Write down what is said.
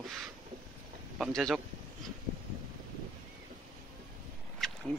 Bang·jajok.